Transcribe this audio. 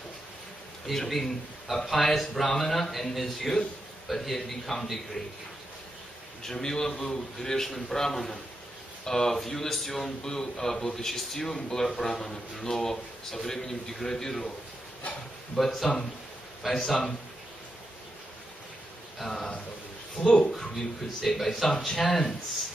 He'd been a pious Brahmana in his youth, but he had become degraded. Джамила был грешным браманом. В юности он был благочестивым браманом, но со временем деградировал. But by some fluke, we could say, by some chance,